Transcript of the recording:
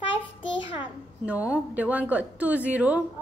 5 dirham. No, that one got 2 0.